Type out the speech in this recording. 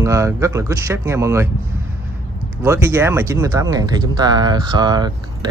Rất là good shape nha mọi người. Với cái giá mà 98.000 thì chúng ta.